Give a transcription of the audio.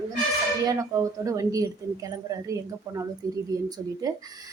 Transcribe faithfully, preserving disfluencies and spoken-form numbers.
வந்து சரியான கோவத்தோடு வண்டி எடுத்துன்னு கிளம்புறாரு. எங்கே போனாலும் தெரியலையேன்னு சொல்லிட்டு.